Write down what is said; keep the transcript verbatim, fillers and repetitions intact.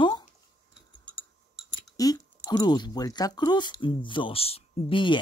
Y cruz, vuelta, cruz, dos. Bien.